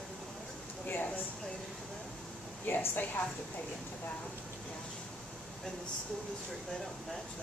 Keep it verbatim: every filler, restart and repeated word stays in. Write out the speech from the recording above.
Retire, whatever Yes. they've paid into that? Yes, they have to pay into that, yeah. And the school district, they don't match.